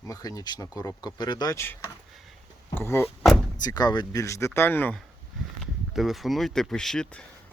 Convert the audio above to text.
Механічна коробка передач. Кого цікавить більш детально, телефонуйте, пишіть.